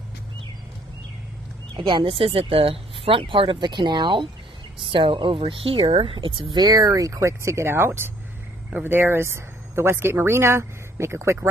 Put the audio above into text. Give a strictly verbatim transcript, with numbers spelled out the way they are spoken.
Again, this is at the front part of the canal. So over here, it's very quick to get out. Over there is the Westgate Marina. Make a quick right.